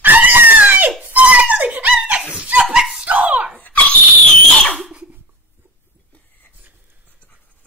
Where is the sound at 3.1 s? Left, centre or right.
Right.